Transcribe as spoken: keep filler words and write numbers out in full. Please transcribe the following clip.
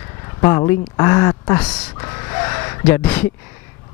Paling atas. Jadi.